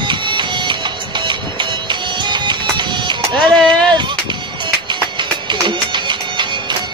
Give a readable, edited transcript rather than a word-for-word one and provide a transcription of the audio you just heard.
Beres.